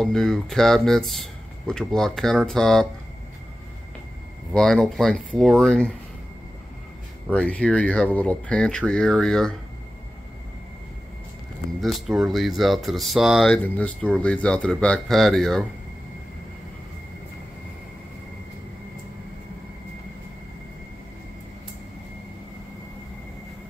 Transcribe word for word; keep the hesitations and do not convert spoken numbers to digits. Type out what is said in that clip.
New cabinets, butcher block countertop, vinyl plank flooring. Right here you have a little pantry area. And this door leads out to the side, and this door leads out to the back patio.